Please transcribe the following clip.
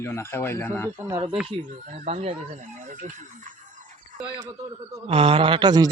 না, খেওয়াইলা না। আরো বেশি হইব, মানে ভাঙ্গিয়া গেছে না, আরো বেশি হইব। আর আরেকটা জিনিস।